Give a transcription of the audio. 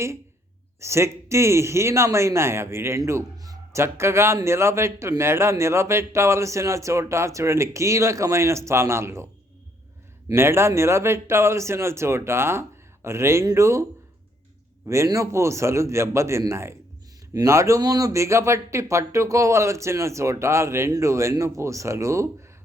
శక్తిహీనమైన అవి రెండు చక్కగా మెడ నిలబెట్టవలసిన చోట చూడండి, కీలకమైన స్థానాల్లో మెడ నిలబెట్టవలసిన చోట రెండు వెన్నుపూసలు దెబ్బతిన్నాయి. నడుమును బిగపట్టి పట్టుకోవలసిన చోట రెండు వెన్నుపూసలు.